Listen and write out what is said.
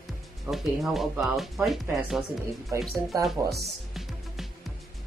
Okay, how about 5 pesos and 85 centavos?